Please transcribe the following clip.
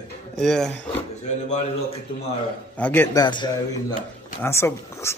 Yeah. Is anybody lucky tomorrow? I get that. I win that. And some.